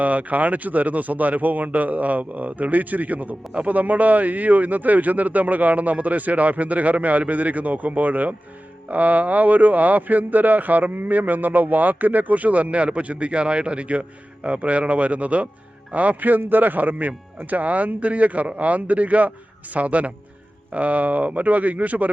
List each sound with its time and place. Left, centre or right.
0.0 s a man's voice: right
16.4 s a man's voice: right